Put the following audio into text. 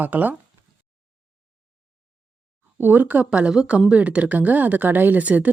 பார்க்கலாம். 1 கப் அளவு கம்பு எடுத்திருக்கேங்க. அதை கடாயில் சேர்த்து